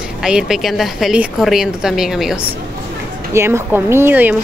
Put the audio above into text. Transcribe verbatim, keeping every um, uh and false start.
Ahí el peque anda feliz corriendo también, amigos. Ya hemos comido, ya hemos